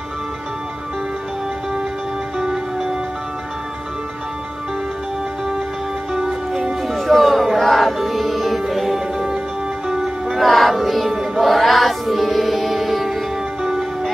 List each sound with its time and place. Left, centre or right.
2.3 s music: centre
6.1 s music: centre
6.8 s music: centre
10.3 s music: centre